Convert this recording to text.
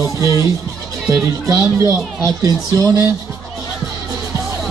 Ok per il cambio, attenzione.